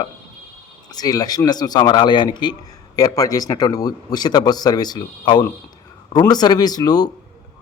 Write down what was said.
శ్రీ లక్ష్మీ నరసింహస్వామి ఆలయానికి ఏర్పాటు చేసినటువంటి ఉచిత బస్సు సర్వీసులు. అవును, రెండు సర్వీసులు.